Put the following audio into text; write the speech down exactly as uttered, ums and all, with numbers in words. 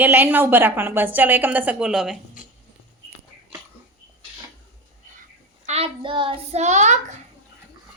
બે લાઈનમાં ઊભા રાખવાનું બસ. ચાલો, એકમ દશક બોલો હવે. આ દશક.